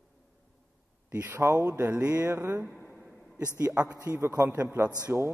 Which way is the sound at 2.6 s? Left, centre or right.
Centre.